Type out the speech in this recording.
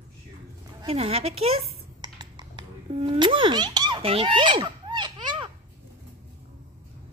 Can I have a kiss? Mwah. Thank you.